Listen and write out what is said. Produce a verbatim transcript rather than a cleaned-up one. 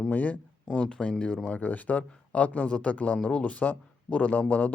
Unutmayın diyorum arkadaşlar. Aklınıza takılanlar olursa buradan bana.